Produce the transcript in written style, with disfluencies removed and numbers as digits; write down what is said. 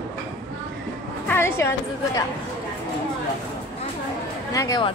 他很喜欢吃这个，那给我。